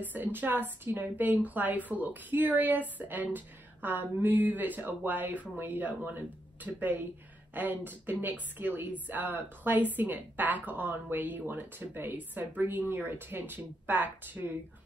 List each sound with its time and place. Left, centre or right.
0.0 s a woman's voice: right